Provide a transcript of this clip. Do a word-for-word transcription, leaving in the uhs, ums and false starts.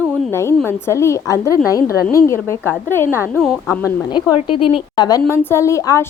Nine ಮಂತ್ಸಲ್ಲಿ, ಅಂದರೆ nine running ಇರಬೇಕಾದ್ರೆ ನಾನು ಅಮ್ಮನ ಮನೆಗೆ ಹೊರಟಿದ್ದೀನಿ. ಸೆವೆನ್ ಮಂತ್ಸಲ್ಲಿ ಆ.